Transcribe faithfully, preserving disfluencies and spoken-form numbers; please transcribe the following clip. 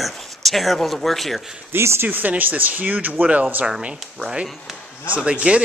Terrible to work here. These two finish this huge Wood Elves army, right? Mm-hmm. So they get